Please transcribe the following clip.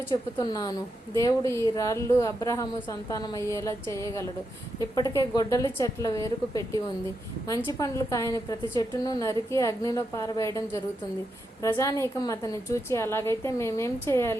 చెపుతున్నాను, దేవుడు ఈ రాళ్ళు అబ్రాహాము సంతానమయ్యేలా చేయగలడు. ఇప్పటికే గొడ్డలి చెట్ల వేరుకు పెట్టి ఉంది. మంచి పండ్లు కాయని ప్రతి చెట్టును నరికి అగ్నిలో పారవేయడం జరుగుతుంది. ప్రజానీకం అతన్ని చూచి, అలాగైతే మేమేం చేయాలి?